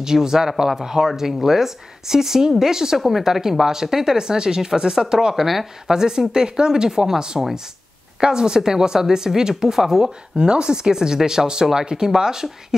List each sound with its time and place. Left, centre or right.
0.0 s speech: centre
10.3 s speech: right